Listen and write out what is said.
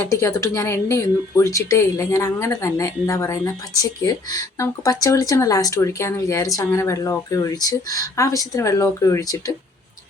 ചട്ടിക്കകത്തോട്ട് ഞാൻ എണ്ണയൊന്നും ഒഴിച്ചിട്ടേ ഇല്ല. ഞാൻ അങ്ങനെ തന്നെ എന്താ പറയുന്നത്, പച്ചയ്ക്ക് നമുക്ക് പച്ച വെളിച്ചെണ്ണ ലാസ്റ്റ് ഒഴിക്കാമെന്ന് വിചാരിച്ച് അങ്ങനെ വെള്ളമൊക്കെ ഒഴിച്ച് ആവശ്യത്തിന് വെള്ളമൊക്കെ ഒഴിച്ചിട്ട്.